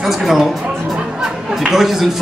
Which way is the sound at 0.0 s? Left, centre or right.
Centre.